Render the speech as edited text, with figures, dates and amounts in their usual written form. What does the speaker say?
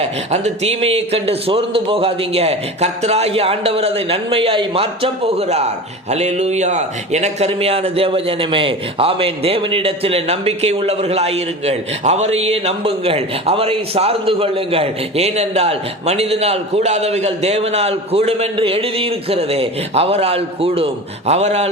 அந்த தீமையை கண்டு சோர்ந்து போகாதீங்க. கர்த்தராகிய ஆண்டவர் அதை நன்மையாய் மாற்றப் போகிறார். அல்லேலூயா. எனக்கு அருமையான தேவஜனமே, ஆமென். தேவனிடத்தில் நம்பிக்கை உள்ளவர்களாயிருங்கள். அவரையே நம்புங்கள், அவரை சார்ந்து கொள்ளுங்கள். ஏனென்றால் மனிதனால் கூடாதவைகள் தேவனால் கூடும் என்று எழுதியிருக்கிறதே. அவரால் கூடும், அவரால்.